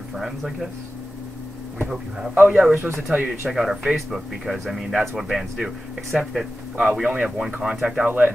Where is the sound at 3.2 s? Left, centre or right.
Centre.